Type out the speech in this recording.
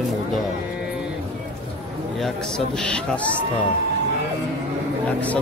Мода 160 та.